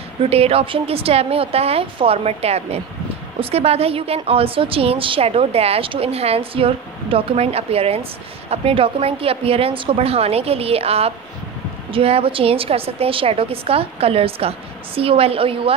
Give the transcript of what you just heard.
Rotate option किस tab में होता है? फॉर्मेट टैब में। उसके बाद है you can also change shadow dash to enhance your document appearance. अपने डॉक्यूमेंट की अपीयरेंस को बढ़ाने के लिए आप जो है वो चेंज कर सकते हैं शेडो किसका? कलर्स का। COLOUR।